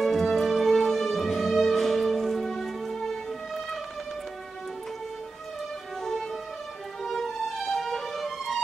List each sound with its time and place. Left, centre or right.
0.0 s music: centre
7.0 s music: centre